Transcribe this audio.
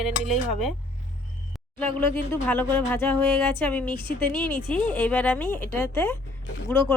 মেরে নিলেই হবে। মশলাগুলো কিন্তু ভালো করে ভাজা হয়ে গেছে, আমি মিক্সিতে নিয়ে নিচ্ছি। এবার আমি এটাতে গুঁড়ো করে।